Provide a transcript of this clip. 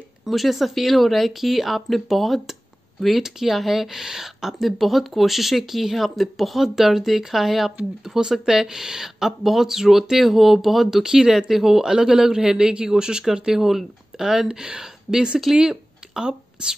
मुझे ऐसा फील हो रहा है कि आपने बहुत वेट किया है, आपने बहुत कोशिशें की हैं, आपने बहुत दर्द देखा है। आप हो सकता है आप बहुत रोते हो, बहुत दुखी रहते हो, अलग अलग रहने की कोशिश करते हो एंड बेसिकली आप।